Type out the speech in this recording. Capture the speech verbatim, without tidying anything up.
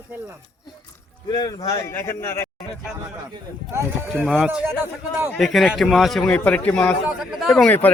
একটি মাছ, এখানে একটি মাছ এবং এপারে একটি মাছ এবং এপারে।